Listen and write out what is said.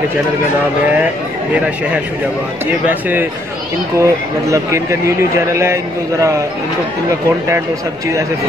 Channel का नाम है मेरा शहर शुजाबाद। ये वैसे इनको मतलब कि इनका new new channel है, इनको ज़रा इनको इनका कंटेंट और सब चीज़ ऐसे।